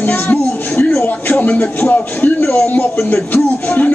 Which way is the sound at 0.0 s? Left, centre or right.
Left.